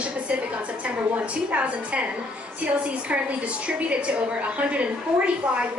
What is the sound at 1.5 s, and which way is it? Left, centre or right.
Speech, right.